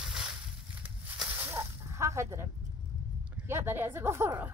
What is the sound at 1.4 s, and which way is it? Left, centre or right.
Snake, right.